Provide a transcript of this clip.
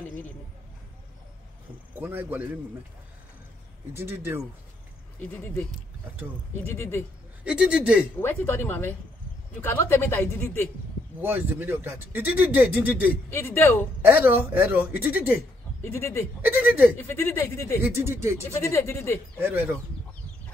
Emwi rhie mẹ. Ko na gualọ emwi mu mẹ. Idindi de o. Idindi de. At all. Idindi de. Idindi de. Wẹ ti tọ ni ma mẹ. You cannot tell me that idindi de. What is the meaning of that? Idindi de, idindi de. Idindi de o. Ẹrọ, ẹrọ, idindi de. Idindi de. Idindi de. If idindi de, idindi de. Idindi de. If idindi de, idindi de. Ẹrọ, ẹrọ.